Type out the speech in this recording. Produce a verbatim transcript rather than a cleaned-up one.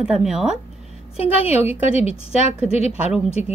하다면? 생각이 여기까지 미치자 그들이 바로 움직이기.